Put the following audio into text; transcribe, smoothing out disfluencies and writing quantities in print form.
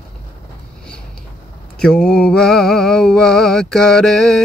今日は別れ。